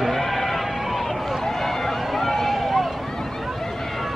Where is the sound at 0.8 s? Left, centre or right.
Centre.